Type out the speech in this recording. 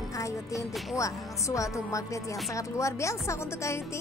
Ayu Ting Ting. Wah, suatu magnet yang sangat luar biasa untuk Ayu Ting.